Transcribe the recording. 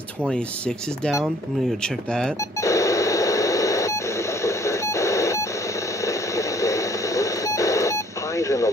26 is down. I'm gonna go check that. Highs in the